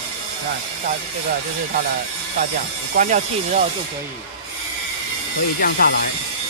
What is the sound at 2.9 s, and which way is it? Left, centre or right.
Speech, right.